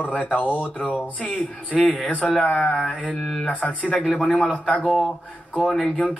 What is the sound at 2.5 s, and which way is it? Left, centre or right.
Mantra, centre.